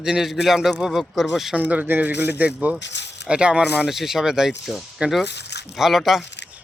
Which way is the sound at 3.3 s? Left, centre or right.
Right.